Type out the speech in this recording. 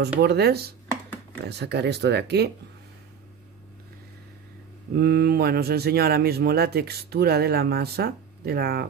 Los bordes. Voy a sacar esto de aquí. Bueno, os enseño ahora mismo la textura de la masa, de la